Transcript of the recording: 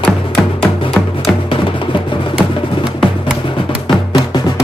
(no speech)